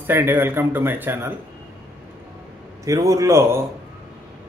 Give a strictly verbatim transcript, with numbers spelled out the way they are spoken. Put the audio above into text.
నమస్తే అండి, welcome to my channel. తిరువూరులో.